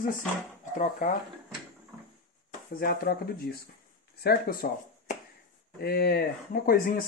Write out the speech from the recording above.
Assim, de trocar, fazer a troca do disco. Certo, pessoal? Uma coisinha.